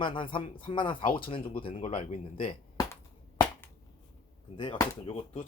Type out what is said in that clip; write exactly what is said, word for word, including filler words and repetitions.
한 삼, 삼만 한 사, 오천 원 정도 되는 걸로 알고 있는데, 근데 어쨌든 요것도.